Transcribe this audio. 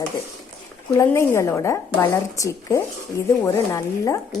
குழந்தைங்களோட வளர்ச்சிக்கு இது ஒரு நல்ல.